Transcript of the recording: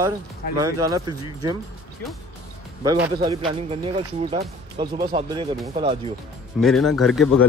यार मैंने जाना फिजिक जिम। क्यों भाई? वहाँ पे सारी प्लानिंग करनी है, कल शूट है, कल सुबह 7 बजे करूँगा, कल आज ही हो। मेरे ना घर के बगल।